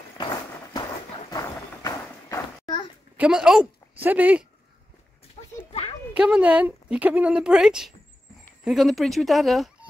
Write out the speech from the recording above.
Come on. Oh, Sebby. Come on then. You coming on the bridge? Can you go on the bridge with Dada?